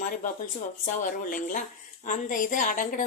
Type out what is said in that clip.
மாதிரி பபுள்ஸ் பபுள்ஸாக வரும் இல்லைங்களா? அந்த இது அடங்கிட.